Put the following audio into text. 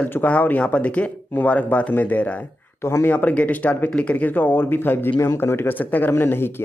चुका है और यहाँ पर देखिए मुबारकबाद हमें दे रहा है। तो हम यहाँ पर गेट स्टार्ट पे क्लिक करके इसको और भी 5G में हम कन्वर्ट कर सकते हैं अगर हमने नहीं किया।